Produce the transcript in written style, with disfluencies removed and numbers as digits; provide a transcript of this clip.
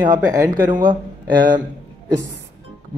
यहाँ पे एंड करूँगा। इस।